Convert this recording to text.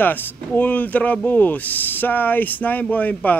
Ultra Boost size 9.5.